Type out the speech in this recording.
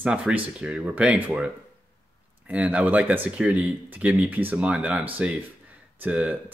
It's not free security. We're paying for it. And I would like that security to give me peace of mind that I'm safe to